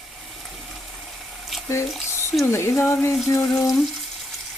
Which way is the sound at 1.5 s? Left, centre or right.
Centre.